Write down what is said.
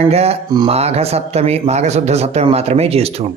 మాఘశుద్ధ సప్తమి మాత్రమే చేస్తూ ఉంటారు.